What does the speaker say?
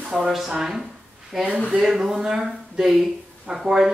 Solar sign and the lunar day according.